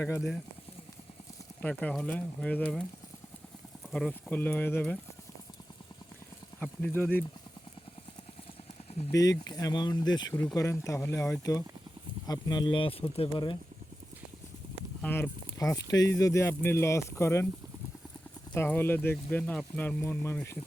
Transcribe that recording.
টাকা দিয়ে টাকা হলে হয়ে যাবে, খরচ করলে হয়ে যাবে। আপনি যদি বিগ অ্যামাউন্ট দিয়ে শুরু করেন তাহলে হয়তো আপনার লস হতে পারে। আর ফার্স্টেই যদি আপনি লস করেন তাহলে দেখবেন আপনার মন মানসিকতা।